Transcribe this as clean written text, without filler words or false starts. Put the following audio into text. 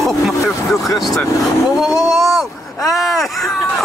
Maar doe rustig. Wow, wow, wow, wow. Hey!